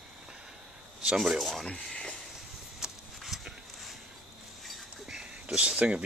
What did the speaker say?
Somebody will want them. Just a thing of